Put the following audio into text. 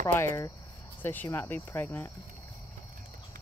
prior, so she might be pregnant.